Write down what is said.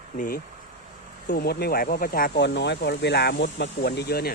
หนี สู้มดไม่ไหวเพราะประชากรน้อยพอเวลามดมากวนเยอะๆเนี่ย